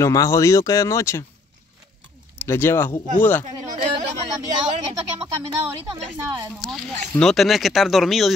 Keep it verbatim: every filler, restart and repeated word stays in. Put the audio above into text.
Lo más jodido que de noche. Le lleva Judas. Pero esto que hemos caminado, esto que hemos caminado ahorita no es nada de nosotros. No tenés que estar dormido.